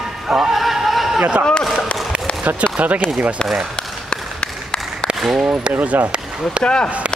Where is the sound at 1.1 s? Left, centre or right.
Right.